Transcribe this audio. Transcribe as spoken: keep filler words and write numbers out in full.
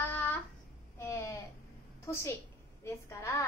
えー、都市ですから。